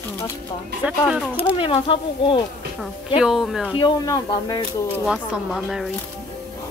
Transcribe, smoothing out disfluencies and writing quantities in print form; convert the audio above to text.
아쉽다. 세트로. 일단 쿠로미만 사보고 귀여우면 귀여우면 마멜도. 왔어 마메리.